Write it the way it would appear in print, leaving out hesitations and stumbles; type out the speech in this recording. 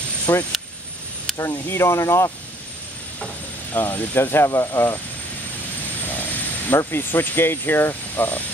Switch, turn the heat on and off. It does have a Murphy switch gauge here.